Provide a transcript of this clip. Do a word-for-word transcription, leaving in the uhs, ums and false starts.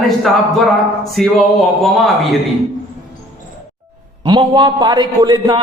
અને સ્ટાફ દ્વારા સેવાઓ આપવામાં આવી હતી. મહુવા પારેખ કોલેજના.